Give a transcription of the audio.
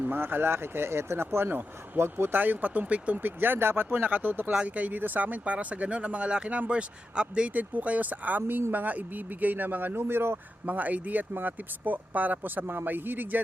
Mga kalaki, kaya eto na po ano, huwag po tayong patumpik-tumpik dyan. Dapat po nakatutok lagi kayo dito sa amin para sa ganun ang mga lucky numbers. Updated po kayo sa aming mga ibibigay na mga numero, mga idea at mga tips po para po sa mga mahihilig dyan.